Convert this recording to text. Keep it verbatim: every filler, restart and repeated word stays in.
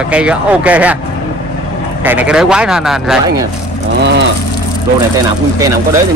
Cây ok ha. Cây này cái đế quái nó anh. Quái nha. À, lô này cây nào cũng cây nào cũng có đế.